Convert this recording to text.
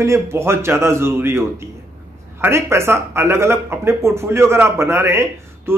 लिए बहुत ज्यादा जरूरी होती है। हर एक पैसा अलग अलग अपने पोर्टफोलियो अगर आप बना रहे हैं तो।